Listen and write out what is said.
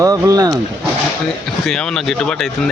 ఏమన్నా గిట్టుబాటు అవుతుంది?